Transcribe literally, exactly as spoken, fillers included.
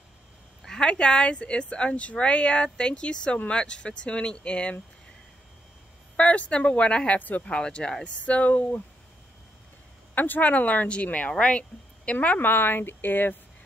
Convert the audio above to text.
Hi guys, it's Andrea. Thank you so much for tuning in. First, number one, I have to apologize. So I'm trying to learn Gmail, right? In my mind, if